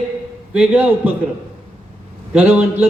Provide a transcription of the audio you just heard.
वेगळा उपक्रम खरं म्हटलं.